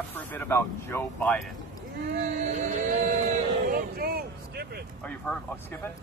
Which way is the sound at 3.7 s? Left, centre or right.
Right.